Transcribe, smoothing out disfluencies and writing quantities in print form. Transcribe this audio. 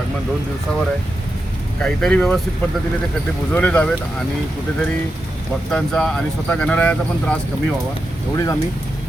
आगमन 2 दिवसावर आहे. काहीतरी व्यवस्थित पद्धतीने ते खड्डे बुजवले जावेत आणि कुठेतरी भक्तांचा आणि स्वतः गणरायाचा पण त्रास कमी व्हावा, एवढीच आम्ही.